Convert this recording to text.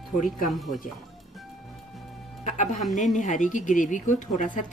थोड़ी कम हो जाए। अब हमने निहारी की ग्रेवी को थोड़ा सा।